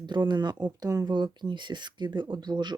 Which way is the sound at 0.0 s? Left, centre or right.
Right.